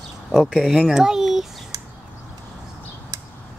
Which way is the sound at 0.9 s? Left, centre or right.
Centre.